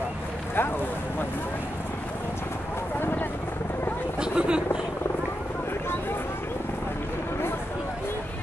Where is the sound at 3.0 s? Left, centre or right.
Left.